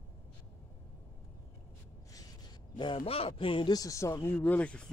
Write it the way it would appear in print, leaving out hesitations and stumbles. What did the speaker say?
Now, in my opinion, this is something you really can